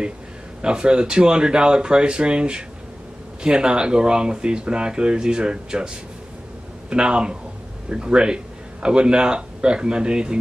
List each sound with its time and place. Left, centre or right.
0.6 s speech: right
6.9 s speech: right